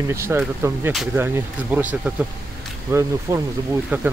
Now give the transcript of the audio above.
Мечтают о том дне, когда они сбросят эту военную форму, забудут, как она.